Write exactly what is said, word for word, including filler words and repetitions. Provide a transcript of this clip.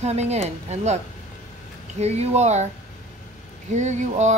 Coming in, and look, here you are. Here you are.